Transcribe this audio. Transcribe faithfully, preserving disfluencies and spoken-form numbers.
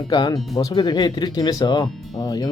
잠깐 뭐 소개 좀 해드릴 겸해서 어,